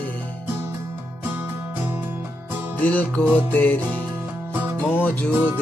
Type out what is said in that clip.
दिल को तेरी मौजूद।